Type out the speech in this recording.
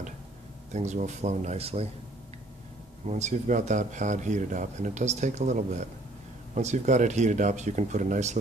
Things will flow nicely. Once you've got that pad heated up, and it does take a little bit, once you've got it heated up, you can put a nice